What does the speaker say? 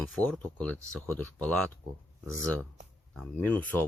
Комфорту, коли ти заходиш в палатку з там мінусовою.